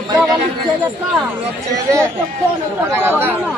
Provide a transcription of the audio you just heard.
వాళ్ళు ఇచ్చేది ఎట్లా?